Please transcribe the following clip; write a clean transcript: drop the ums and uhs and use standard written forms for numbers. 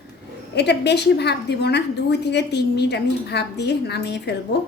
এটা বেশি ভাপ দিব না, 2 থেকে 3 মিনিট আমি ভাপ দিয়ে নামিয়ে ফেলবো।